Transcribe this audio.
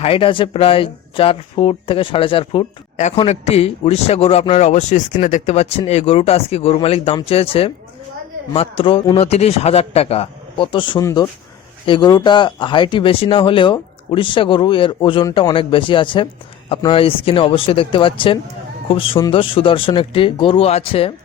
Height আছে প্রায় 4 foot থেকে 4.5 ফুট। এখন একটি উড়িষ্যা গরু আপনারা অবশ্যই স্ক্রিনে দেখতে পাচ্ছেন। এই গরুটা আজকে গরু মালিক দাম চেয়েছে মাত্র 29,000 টাকা। কত সুন্দর এই গরুটা, হাইটই বেশি না হলেও উড়িষ্যা গরু, এর ওজনটা অনেক বেশি আছে। আপনারা স্ক্রিনে অবশ্যই দেখতে পাচ্ছেন, খুব সুন্দর সুদর্শন একটি গরু আছে।